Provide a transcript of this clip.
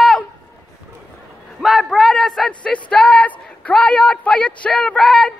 My brothers and sisters, cry out for your children.